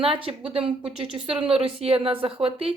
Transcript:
Наче будемо по чуть-чуть, все одно Росія нас захватить.